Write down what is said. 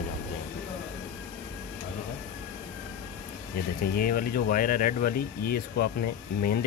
जानते हैं। ये देखें, ये वाली जो वायर है रेड वाली, ये इसको आपने मेन।